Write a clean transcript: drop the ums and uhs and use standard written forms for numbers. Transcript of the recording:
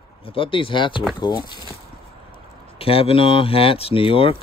I thought these hats were cool. Cavanaugh Hats, New York.